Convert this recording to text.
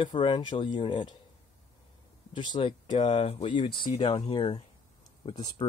Differential unit, just like what you would see down here with the spur.